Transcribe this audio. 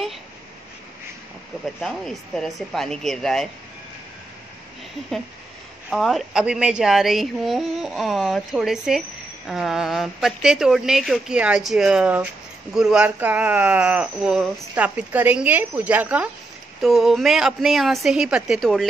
आपको बताऊं, इस तरह से पानी गिर रहा है। और अभी मैं जा रही हूँ थोड़े से पत्ते तोड़ने, क्योंकि आज गुरुवार का वो स्थापित करेंगे पूजा का, तो मैं अपने यहाँ से ही पत्ते तोड़।